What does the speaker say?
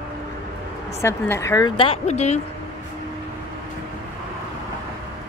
Something that heard that would do.